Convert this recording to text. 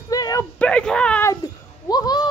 Me a big hand! Woohoo!